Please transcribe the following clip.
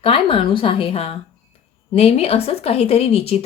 काय माणूस आहे हा, नेहमी असंच काहीतरी विचित्र.